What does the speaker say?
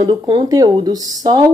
Do conteúdo só.